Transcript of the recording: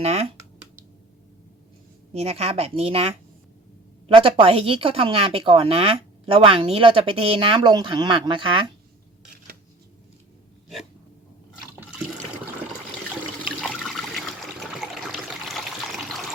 นะ นี่นะคะ แบบนี้นะ เราจะปล่อยให้ยีสต์เขาทำงานไปก่อนนะ ระหว่างนี้เราจะไปเทน้ำลงถังหมักนะคะ